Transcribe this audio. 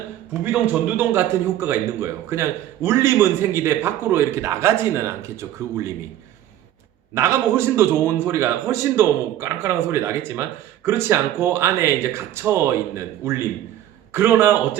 부비동 전두동 같은 효과가 있는 거예요. 그냥 울림은 생기되 밖으로 이렇게 나가지는 않겠죠. 그 울림이. 나가면 훨씬 더 좋은 소리가, 훨씬 더 뭐 까랑까랑한 소리 나겠지만 그렇지 않고 안에 이제 갇혀 있는 울림. 그러나 어쨌든.